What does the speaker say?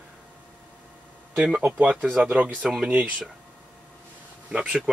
tym opłaty za drogi są mniejsze. Na przykład.